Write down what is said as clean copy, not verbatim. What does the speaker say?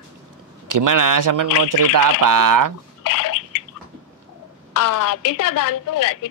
Gimana? Sampean mau cerita apa? Bisa bantu nggak sih?